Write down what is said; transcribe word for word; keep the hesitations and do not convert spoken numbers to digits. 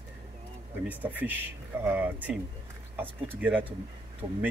The Mister Fish uh, team has put together to, to make.